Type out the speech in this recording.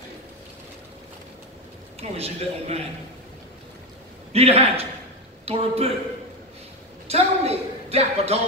Oh, is you little man? Need a hand? Or a boot? Tell me, Dapper.